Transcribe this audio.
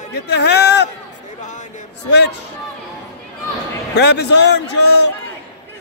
Get the half. Stay behind him. Switch. Grab his arm, Joe.